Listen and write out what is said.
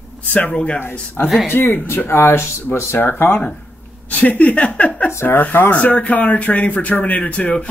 several guys. I think she was Sarah Connor. Yeah. Sarah Connor. Sarah Connor training for Terminator 2.